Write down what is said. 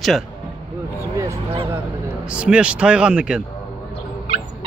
Смесь тайган менен. Смеш тайган экен.